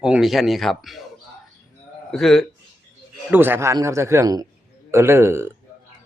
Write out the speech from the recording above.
คงมีแค่นี้ครับ ก็คือ ดูสายพานครับถ้าเครื่อง error.